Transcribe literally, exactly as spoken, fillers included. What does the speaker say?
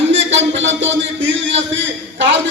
అన్ని కంపెనీలతో డీల్ చేసి కార్మిక.